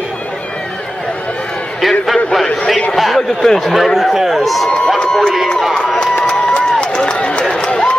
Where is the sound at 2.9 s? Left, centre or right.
Centre.